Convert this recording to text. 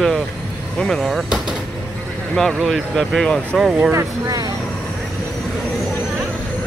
The women are. I'm not really that big on Star Wars.